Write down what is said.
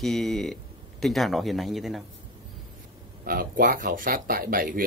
Thì tình trạng đó hiện nay như thế nào? Qua khảo sát tại 7 huyện.